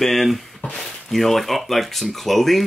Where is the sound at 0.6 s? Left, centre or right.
Left.